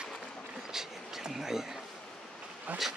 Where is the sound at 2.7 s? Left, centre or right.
Right.